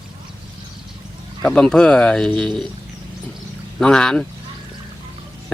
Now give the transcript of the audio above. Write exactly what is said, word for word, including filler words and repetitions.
กับอำเภอไอ้ หนองหาน